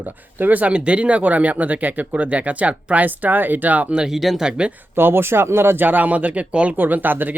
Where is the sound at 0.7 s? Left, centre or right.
Right.